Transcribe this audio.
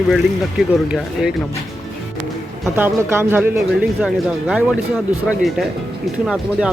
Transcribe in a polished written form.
Welding नक्की करून घ्या, एक नंबर. आता आपलं काम झालेलं आहे वेल्डिंगचं आणि आता गायवाडीचा हा दुसरा गेट आहे. इथून आतमध्ये.